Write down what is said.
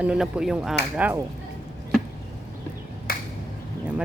Ano na po yung araw. Yan.